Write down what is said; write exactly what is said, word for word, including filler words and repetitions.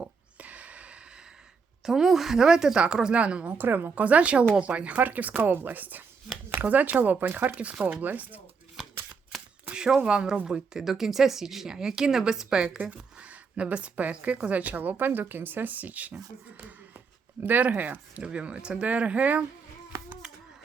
Тому давайте так розглянемо окремо. Козача Лопань, Харківська область. Козача Лопань, Харківська область. Що вам робити до кінця січня? Які небезпеки? Небезпеки, Козача Лопань до кінця січня. Д Р Г, любі мої, це Д Р Г.